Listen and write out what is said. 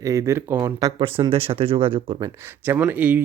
এদের কন্ট্যাক্ট পার্সনদের সাথে যোগাযোগ করবেন। যেমন এই